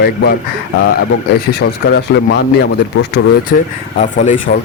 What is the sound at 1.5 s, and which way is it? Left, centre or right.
Speech, left.